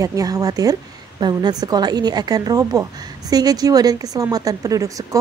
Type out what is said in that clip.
Pihaknya khawatir bangunan sekolah ini akan roboh sehingga jiwa dan keselamatan penduduk sekolah.